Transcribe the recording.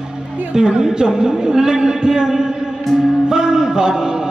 Tiếng trống linh thiêng vang vọng.